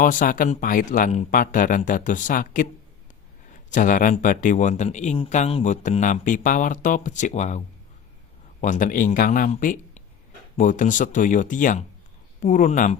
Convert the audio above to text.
Ngraosaken pait lan padaran dados sakit jalaran badhe wonten ingkang boten nampi pawarta becik wau. Wonten ingkang nampik, boten sedaya tiyang purun nampi.